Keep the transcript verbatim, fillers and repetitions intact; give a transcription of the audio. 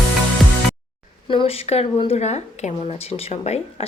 নমস্কার বন্ধুরা, কেমন আছেন সবাই?